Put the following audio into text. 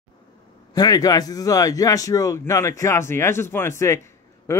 Hey guys, this is Yashiro Nanakaze. I just want to say,